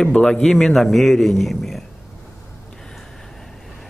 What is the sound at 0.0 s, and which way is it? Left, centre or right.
A man's voice, centre.